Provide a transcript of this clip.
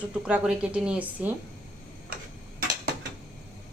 টুকরা করে কেটে নিয়েছি।